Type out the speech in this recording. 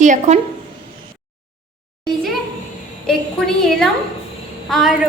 এখন এই যে এক্ষুনি এলাম। আর।